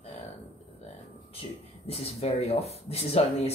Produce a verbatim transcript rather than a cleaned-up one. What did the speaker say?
And then two. This is very off. This is only a